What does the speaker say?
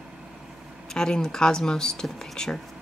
Adding the cosmos to the picture.